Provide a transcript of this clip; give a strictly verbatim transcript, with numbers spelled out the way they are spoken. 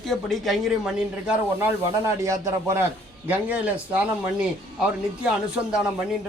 நித்தியப்படி கைங்கரியம் பண்ணிட்டு இருக்கார். ஒரு நாள் வடநாடு யாத்திரை போறார். கங்கையில் ஸ்நானம் பண்ணி அவர் நித்திய அனுசந்தானம் பண்ணிட்டு.